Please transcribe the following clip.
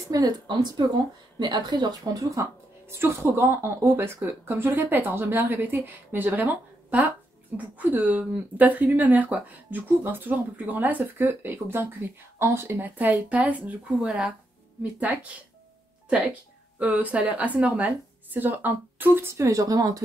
Même d'être un petit peu grand, mais après genre je prends toujours, enfin c'est toujours trop grand en haut parce que, comme je le répète, hein, j'aime bien le répéter, mais j'ai vraiment pas beaucoup d'attributs mammaires quoi. Du coup, ben, c'est toujours un peu plus grand là, sauf que il faut bien que mes hanches et ma taille passent, du coup voilà. Mais tac, tac, ça a l'air assez normal. C'est genre un tout petit peu, mais genre vraiment un tout